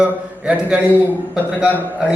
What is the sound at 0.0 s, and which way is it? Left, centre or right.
Speech, centre.